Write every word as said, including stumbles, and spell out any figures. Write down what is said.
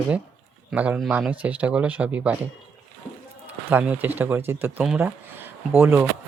কারণ মানুষ চেষ্টা করলে সবই পারে। তো আমিও চেষ্টা করেছি। তো তোমরা বলো।